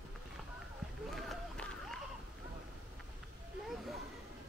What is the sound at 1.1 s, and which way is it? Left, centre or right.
Run, centre.